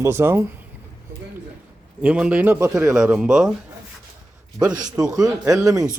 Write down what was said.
Bo'lsam, bunda yana batareyalarim bor. Bir штук i 50 ming.